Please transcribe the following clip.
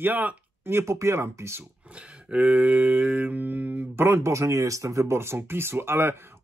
Ja nie popieram PiSu. Broń Boże, nie jestem wyborcą PiSu, ale